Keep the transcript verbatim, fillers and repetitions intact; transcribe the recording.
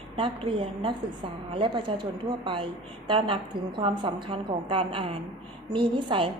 นักเรียน นักศึกษา และประชาชนทั่วไป ตระหนักถึงความสำคัญของการอ่าน มีนิสัย